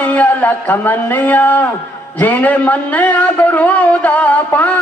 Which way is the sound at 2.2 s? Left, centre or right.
Left.